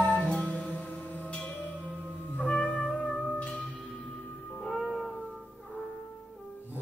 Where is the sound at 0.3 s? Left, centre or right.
Centre.